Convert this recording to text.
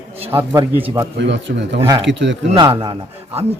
সাতবার গিয়েছি বাথরুমে। ওই বাথরুমে তখন হ্যাঁ। কিছু দেখতে না না না, আমি।